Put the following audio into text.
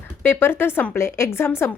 Paper तर संपले, exam संपली.